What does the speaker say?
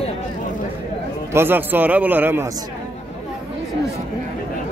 Toza Hisor bular hammasi.